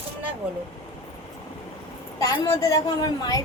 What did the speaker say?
মনে হয় হলো। তার মধ্যে দেখো আমার মায়ের।